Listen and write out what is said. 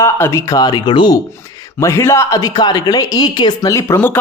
ಅಧಿಕಾರಿಗಳೇ ಈ ಕೇಸ್ನಲ್ಲಿ ಪ್ರಮುಖ.